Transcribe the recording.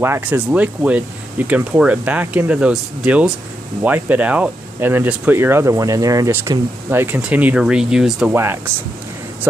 Wax is liquid, you can pour it back into those deals, wipe it out, and then just put your other one in there and just continue to reuse the wax. So.